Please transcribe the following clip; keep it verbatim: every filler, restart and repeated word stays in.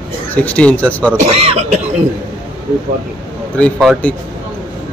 Sixty inches ಬರುತ್ತೆ. Three forty. Three forty.